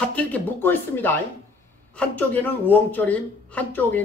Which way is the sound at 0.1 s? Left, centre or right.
Centre.